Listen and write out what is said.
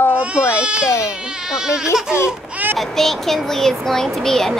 Oh, poor thing. Don't make it itchy. I think Kinslee is going to be an